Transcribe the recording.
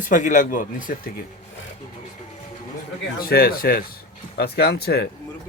পাখি লাগবো নিচের থেকে। শেষ শেষ আজকে আনছে।